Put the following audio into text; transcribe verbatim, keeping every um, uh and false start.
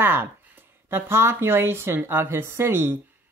The population of his city.